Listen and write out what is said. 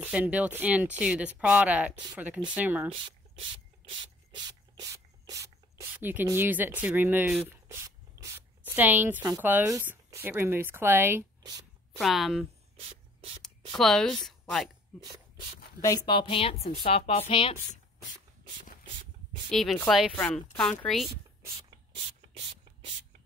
It's been built into this product for the consumer. You can use it to remove stains from clothes. It removes clay from clothes like baseball pants and softball pants, even clay from concrete.